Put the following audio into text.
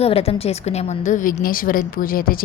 వ్రతం చేసుకునే ముందు విఘ్నేశ్వరుని పూజ అయితే.